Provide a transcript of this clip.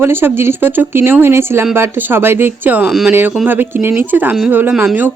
বলে সব জিনিসপত্র কিনেও এনেছিলাম, বাট সবাই দেখছে মানে এরকমভাবে কিনে নিচ্ছে, তো আমি ভাবলাম আমিও।